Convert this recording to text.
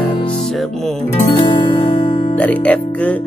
Semua. Dari F ke